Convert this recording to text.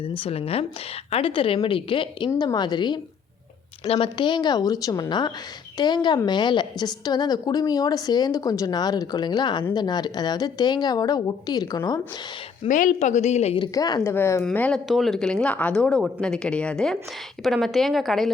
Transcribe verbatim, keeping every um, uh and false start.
சொல்லுங்கள். அடுத்த ரெமெடிக்கு இந்த மாதிரி நம்ம தேங்காய் உரிச்சோம்னா தேங்காய் மேலே ஜஸ்ட்டு வந்து அந்த குடுமியோடு சேர்ந்து கொஞ்சம் நார் இருக்கும் இல்லைங்களா, அந்த நார், அதாவது தேங்காவோட ஒட்டி இருக்கணும். மேல் பகுதியில் இருக்க அந்த மேலே தோல் இருக்கு இல்லைங்களா, அதோடு ஒட்டினது கிடையாது. இப்போ நம்ம தேங்காய் கடையில்.